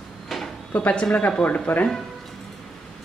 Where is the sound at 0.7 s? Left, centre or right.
Left.